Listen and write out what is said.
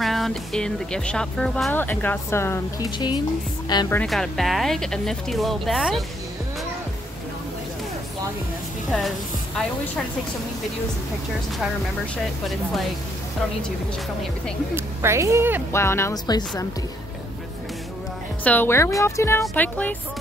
Around in the gift shop for a while and got some keychains, and Berna got a bag, a nifty little bag. So vlogging this because I always try to take so many videos and pictures and try to remember shit, but it's like I don't need to because you're filming everything. Right? Wow, now this place is empty. So where are we off to now? Pike Place?